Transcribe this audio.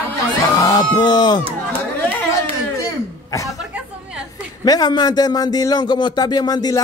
Sapo. ¿Por qué asume así? Mira, amante mandilón, como está bien mandilón.